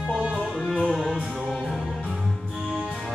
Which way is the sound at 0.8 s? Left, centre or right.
Centre.